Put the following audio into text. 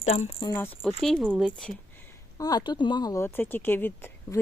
Там у нас по тій вулиці. А, тут мало, це тільки від.